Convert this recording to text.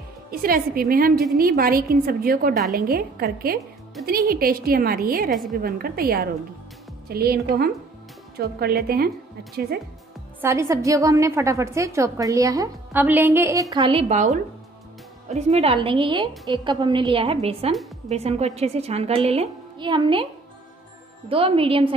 इस रेसिपी में हम जितनी बारीक इन सब्जियों को डालेंगे करके उतनी ही टेस्टी हमारी ये रेसिपी बनकर तैयार होगी। चलिए इनको हम चॉप कर लेते हैं अच्छे से। सारी सब्जियों को हमने फटाफट से चॉप कर लिया है। अब लेंगे एक खाली बाउल और इसमें डाल देंगे ये 1 कप हमने लिया है बेसन। बेसन को अच्छे से छान कर ले लें। ये हमने 2 मीडियम साइज।